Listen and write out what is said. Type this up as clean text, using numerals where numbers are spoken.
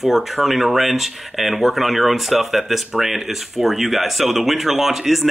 For turning a wrench and working on your own stuff, that this brand is for you guys. So the winter launch is